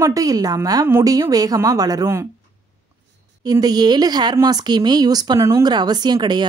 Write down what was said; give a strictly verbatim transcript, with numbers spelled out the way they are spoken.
மட்டும் இல்லாமல் முடியும் வேகமாக வளரும். இந்த ஏழு ஹேர் மாஸ்கையுமே யூஸ் பண்ணணுங்கிற அவசியம் கிடையாது.